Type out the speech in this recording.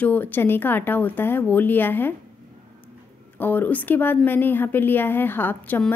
जो चने का आटा होता है वो लिया है। और उसके बाद मैंने यहाँ पे लिया है हाफ चम्मच।